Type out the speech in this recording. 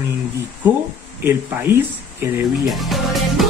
Indicó el país que debía.